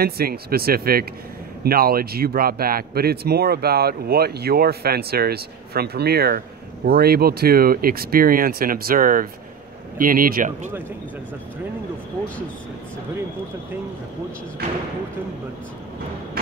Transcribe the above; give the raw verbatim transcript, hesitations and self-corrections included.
Fencing specific knowledge you brought back, but it's more about what your fencers from Premier were able to experience and observe in Egypt. Because I think that the training, of course, is it's a very important thing. The coach is very important, but.